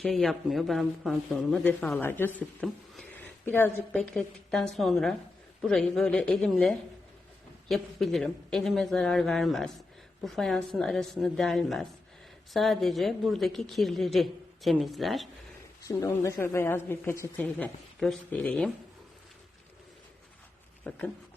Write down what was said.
Şey yapmıyor. Ben bu pantolonuma defalarca sıktım. Birazcık beklettikten sonra burayı böyle elimle yapabilirim. Elime zarar vermez. Bu fayansın arasını delmez. Sadece buradaki kirleri temizler. Şimdi onu da şöyle beyaz bir peçeteyle göstereyim. Bakın.